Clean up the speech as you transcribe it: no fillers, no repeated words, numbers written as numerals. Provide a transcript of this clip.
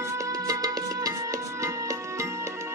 (no speech)